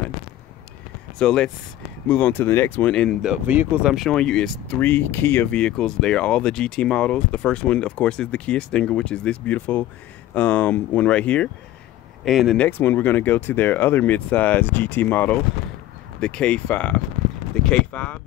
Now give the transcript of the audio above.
So let's move on to the next one. And the vehicles I'm showing you is three Kia vehicles. They are all the GT models. The first one, of course, is the Kia Stinger, which is this beautiful one right here. And the next one, we're going to go to their other midsize GT model, the K5. The K5.